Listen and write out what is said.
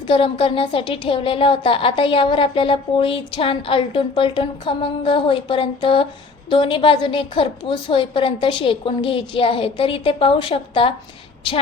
गरम करण्यासाठी ठेवलेला होता. आता यावर आपल्याला पोळी छान अलटून पलटून खमंग होईपर्यंत, दोन्ही बाजूने खरपूस होईपर्यंत शेकून घ्यायची आहे. तर इथे पाहू शकता, छान.